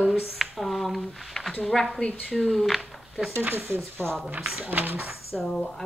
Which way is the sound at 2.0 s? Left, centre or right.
Left.